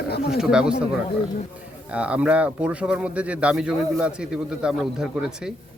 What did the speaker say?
সুষ্ঠু ব্যবস্থাপনা করা। আমরা পৌরসভার মধ্যে যে দামি জমিগুলো আছে ইতিমধ্যে তা আমরা উদ্ধার করেছি।